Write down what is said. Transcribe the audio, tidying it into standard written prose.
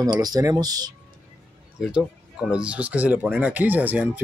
No los tenemos, ¿cierto? Con los discos que se le ponen aquí se hacían.